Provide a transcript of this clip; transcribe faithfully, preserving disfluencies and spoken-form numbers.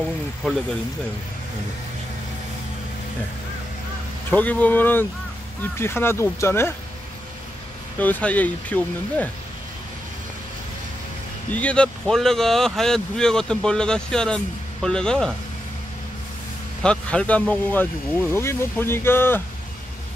벌레들입니다. 여기. 여기. 예. 저기 보면은 잎이 하나도 없잖아요. 여기 사이에 잎이 없는데 이게 다 벌레가, 하얀 누에 같은 벌레가, 희한한 벌레가 다 갉아먹어가지고 여기 뭐 보니까.